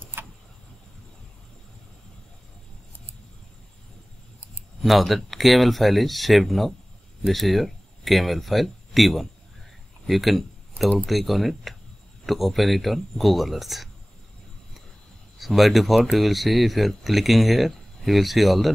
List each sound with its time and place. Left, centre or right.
0.0 s vehicle: right
4.8 s speech: centre
15.3 s speech: centre